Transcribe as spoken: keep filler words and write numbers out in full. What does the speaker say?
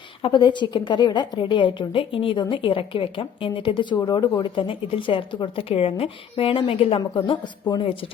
അപ്പോൾ ഇതേ ചിക്കൻ കറി ഇവിടെ റെഡി ആയിട്ടുണ്ട്. ഇനി ഇതൊന്ന് ഇറക്കി വെക്കാം. എന്നിട്ട് ഇത് ചൂടോട് കൂടി തന്നെ ഇതിൽ ചേർത്ത് കൊടുത്ത കിഴങ്ങ് വേണമെങ്കിൽ നമുക്കൊന്ന് സ്പൂൺ വെച്ചിട്ട്.